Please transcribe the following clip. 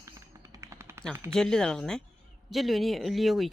ആ ജെല്ല് തളർന്നേ. ജെല്ലു ഇനി ലിയോ.